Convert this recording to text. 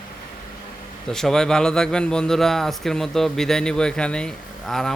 তো সবাই ভালো থাকবেন বন্ধুরা, আজকের মতো বিদায় নিব এখানেই। আর।